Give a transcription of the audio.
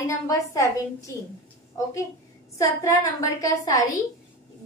Number 17, okay, 17 number का साड़ी।